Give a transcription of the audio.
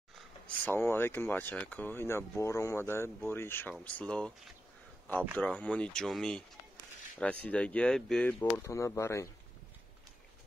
Салом алейкум, бачако. Ина бор омада, бори Шамсулло Абдураҳмони Ҷомӣ расидагиай, бе бортона барем.